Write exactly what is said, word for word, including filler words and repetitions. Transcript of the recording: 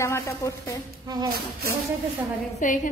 জামাটা পরছে। হ্যাঁ হ্যাঁ। তো এখানে।